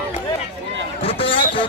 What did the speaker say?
कृपया.